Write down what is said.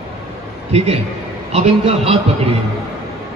ठीक है, अब इनका हाथ पकड़िए।